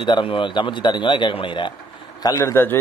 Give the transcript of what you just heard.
சமைச்சு தரேன்னு சொன்னால் கேட்க மாட்டேங்கிற. கல் எடுத்தாச்சு.